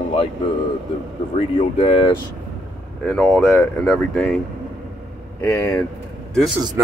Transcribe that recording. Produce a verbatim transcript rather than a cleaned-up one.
Like the, the, the radio dash and all that and everything. And this is not.